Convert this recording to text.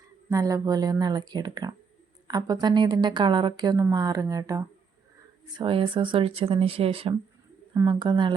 നല്ലപോലെ ഒന്ന് ഇളക്കിയെടുക്കണം. അപ്പോൾ തന്നെ ഇതിന്റെ കളറൊക്കെ ഒന്ന് മാറും കേട്ടോ. സോയാ സോസ് ഒഴിച്ചതിന് ശേഷം നമുക്കൊന്ന്.